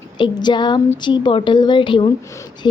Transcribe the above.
एक जामची बॉटलवर ठेवून.